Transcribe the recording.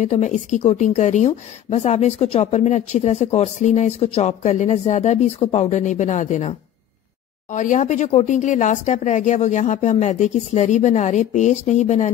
तो मैं इसकी कोटिंग कर रही हूँ। बस आपने इसको चॉपर में ना अच्छी तरह से कॉर्सली ना इसको चॉप कर लेना, ज़्यादा भी इसको पाउडर नहीं बना देना। और यहाँ पे जो कोटिंग के लिए लास्ट स्टेप रह गया वो यहाँ पे हम मैदे की स्लरी बना रहे हैं, पेस्ट नहीं बनानी।